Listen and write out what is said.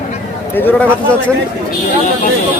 এই জোড়াটা কত চাচ্ছেন?